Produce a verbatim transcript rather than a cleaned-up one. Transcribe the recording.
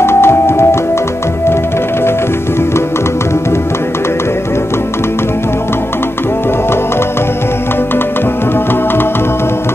(no speech)